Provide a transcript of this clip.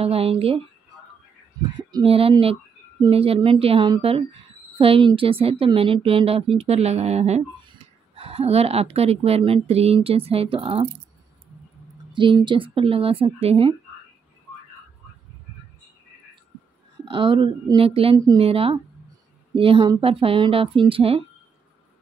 लगाएंगे। मेरा नेक मेजरमेंट यहाँ पर 5 इंचेस है, तो मैंने 2.5 इंच पर लगाया है। अगर आपका रिक्वायरमेंट 3 इंचेस है तो आप 3 इंचेस पर लगा सकते हैं। और नेक लेंथ मेरा यहाँ पर 5.5 इंच है।